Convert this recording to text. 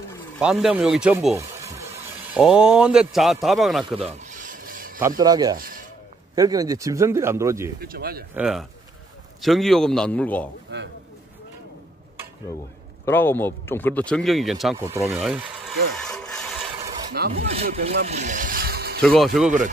밤 되면 여기 전부 온데 다 박아놨거든. 담벼락에. 그렇게 이제 짐승들이 안 들어오지. 그렇죠, 맞아. 예. 전기요금도 안 물고. 예. 그러고 뭐 좀 그래도 전경이 괜찮고 들어오면. 예. 나무가 저 100만 불이네. 저거 그래.